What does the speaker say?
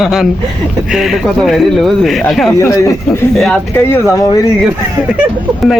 একটা কথা বাইরে বুঝলি, আটকাইও জামা বেরিয়ে গেল। না।